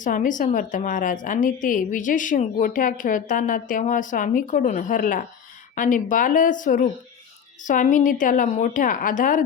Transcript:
स्वामी समर्थ महाराज. आणि ते विजयसिंग गोट्या खेळताना तेव्हा स्वामीकडून हरला आणि बालस्वरूप स्वामींनी त्याला मोठ्या आधार.